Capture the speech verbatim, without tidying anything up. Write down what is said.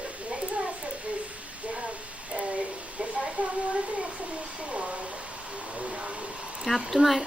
Ne güzel sürpriz. Ya, e, geçerken mi uğradın yoksa bir işin mi vardı? Yani Yaptım.